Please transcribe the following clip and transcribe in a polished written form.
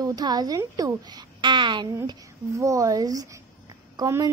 2002 and was